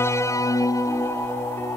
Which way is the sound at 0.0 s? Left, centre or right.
Left.